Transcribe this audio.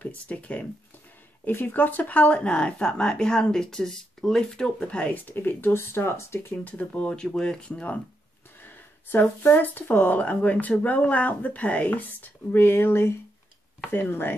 it sticking. If you've got a palette knife, that might be handy to lift up the paste if it does start sticking to the board you're working on. So first of all, I'm going to roll out the paste really thinly.